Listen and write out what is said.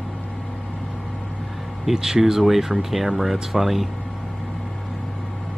He chews away from camera. It's funny.